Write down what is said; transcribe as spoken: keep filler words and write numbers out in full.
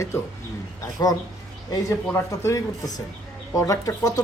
তো এখন এই যে প্রোডাক্টটা তৈরি করতেছেন, প্রোডাক্টটা কত?